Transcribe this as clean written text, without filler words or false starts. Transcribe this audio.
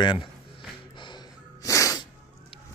In.